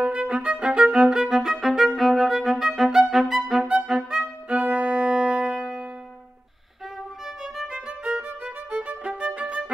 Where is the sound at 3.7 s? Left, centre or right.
Centre.